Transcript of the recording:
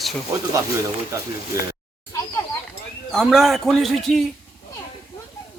ওই তো চাষি হয়ে যাবো, ওই চাষি। আমরা এখন এসেছি।